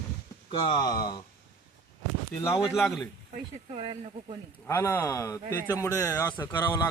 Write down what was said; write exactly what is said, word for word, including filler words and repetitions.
का ते लावच लागले. पैसे चोरायला नको कोणी. हा ना, त्याच्यामुळे असं करावं लाग.